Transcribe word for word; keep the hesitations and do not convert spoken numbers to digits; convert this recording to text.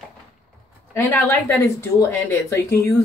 And I like that it's dual-ended, so you can use